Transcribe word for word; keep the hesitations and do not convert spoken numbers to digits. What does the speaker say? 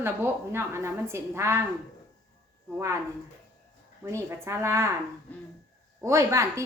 ระบบพี่น้องอันนั้นมันเส้นทาง เมื่อวานนี่นะ มื้อนี้ปัชชาลานี่ อืม โอ้ยบ้านติ